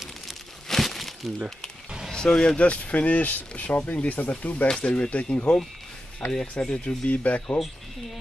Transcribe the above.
So we have just finished shopping. These are the two bags that we are taking home. Are you excited to be back home?